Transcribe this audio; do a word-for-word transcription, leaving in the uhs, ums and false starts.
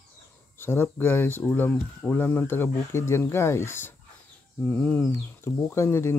Sarap guys, ulam ulam ng taga-bukid yan guys. Mm-hmm. Subukan nyo din.